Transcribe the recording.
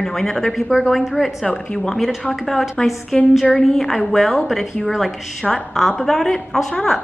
Knowing that other people are going through it. So if you want me to talk about my skin journey, I will, but if you are like, shut up about it, I'll shut up.